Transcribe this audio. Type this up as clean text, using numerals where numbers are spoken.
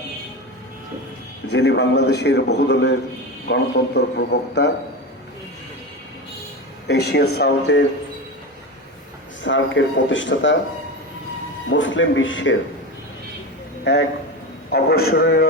যিনি বাংলাদেশের বহুদলের গণতন্ত্র প্রবক্তা, এশিয়া সাউথের সার্কের প্রতিষ্ঠাতা, মুসলিম বিশ্বের এক অবসরণীয়।